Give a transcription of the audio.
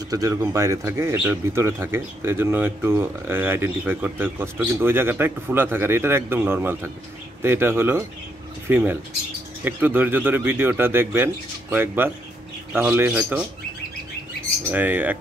এটা যেরকম বাইরে থাকে, এটা ভিতরে থাকে, তো এই জন্য একটু আইডেন্টিফাই করতে কষ্ট, কিন্তু ওই জায়গাটা একটু ফুলা থাকে আর এটার একদম নর্মাল থাকবে। তো এটা হলো ফিমেল। একটু ধৈর্য ধরে ভিডিওটা দেখবেন কয়েকবার, তাহলে হয়তো।